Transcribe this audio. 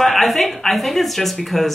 But I think it's just because